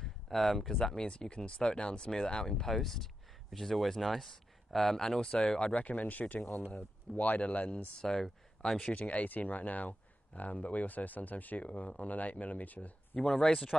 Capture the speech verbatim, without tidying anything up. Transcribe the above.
um, 'cause that means you can slow it down and smooth it out in post, which is always nice. Um, and also I'd recommend shooting on a wider lens. So I'm shooting eighteen right now, um, but we also sometimes shoot on an eight millimeter. You wanna raise the tripod.